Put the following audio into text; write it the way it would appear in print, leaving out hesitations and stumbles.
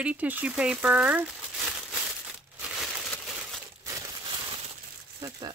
Pretty tissue paper. Set that